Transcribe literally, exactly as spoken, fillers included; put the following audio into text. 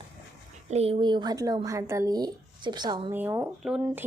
รีวิวพัดลมฮาตาริ สิบสอง นิ้ว รุ่น